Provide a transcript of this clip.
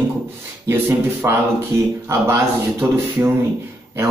E eu sempre falo que a base de todo filme é